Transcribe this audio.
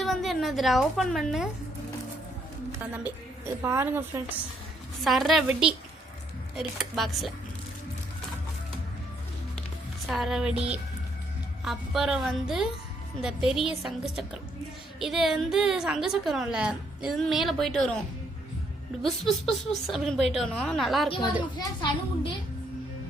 இது வந்து என்னதுடா? ஓப்பன் பண்ணு தம்பி. இது பாருங்க ஃப்ரெண்ட்ஸ், சரவெடி இருக்கு பாக்ஸில், சரவெடி. அப்புறம் வந்து இந்த பெரிய சங்கு சக்கரம். இது வந்து சங்கு சக்கரம் இல்லை, இது வந்து மேலே போயிட்டு வரும். இப்படி புஸ் புஸ் புஸ் புஸ் அப்படின்னு போயிட்டு வரும். நல்லா இருக்கும் அது. ஃப்ரெண்ட்ஸ், அணுகுண்டு.